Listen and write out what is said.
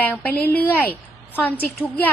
ลงไปเรื่อยๆ ความจริงทุกอย่าง